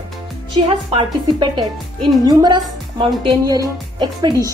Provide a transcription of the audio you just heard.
She has participated in numerous mountaineering expeditions.